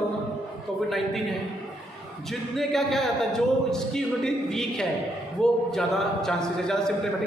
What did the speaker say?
कोविड-19 है, जितने क्या क्या जाता है, जो इसकी इम्यूनिटी वीक है वो ज़्यादा चांसेस है, ज़्यादा सिम्टमेटिक।